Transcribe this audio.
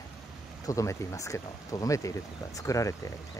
とどめていますけど、とどめているというか作られて。